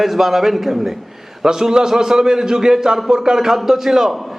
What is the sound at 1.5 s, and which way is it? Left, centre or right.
A man's voice, right.